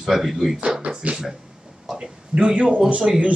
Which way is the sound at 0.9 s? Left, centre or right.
Right.